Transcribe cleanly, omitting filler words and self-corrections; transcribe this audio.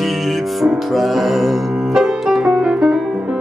Keep from crying.